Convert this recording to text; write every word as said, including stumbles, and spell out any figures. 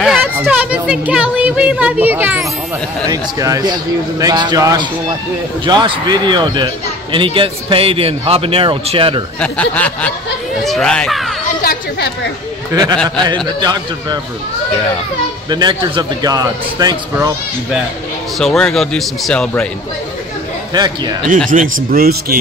Congrats, Thomas and Kelly. We love you guys. Thanks, guys. Thanks, Josh. Josh videoed it, and he gets paid in habanero cheddar. That's right. And Doctor Pepper. And the Doctor Pepper. Yeah. The nectars of the gods. Thanks, bro. You bet. So we're gonna go do some celebrating. Heck yeah. You're gonna drink some brewski.